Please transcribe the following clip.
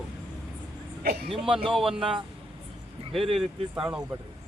ನಿಮ್ಮ ನೋವನ್ನು ಬೇರೆ ರೀತಿ ತಗೊಂಡು ಹೋಗ್ಬೇಡ್ರಿ.